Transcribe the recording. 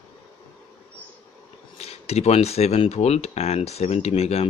3.7 volt and 70 mega.